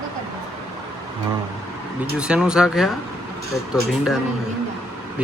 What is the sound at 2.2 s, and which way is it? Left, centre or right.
Speech, centre.